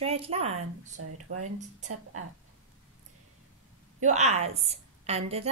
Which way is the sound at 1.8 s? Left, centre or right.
Right.